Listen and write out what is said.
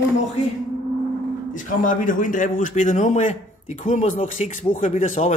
Nach. Das kann man auch wiederholen, 3 Wochen später nochmal. Die Kur muss nach 6 Wochen wieder sauber.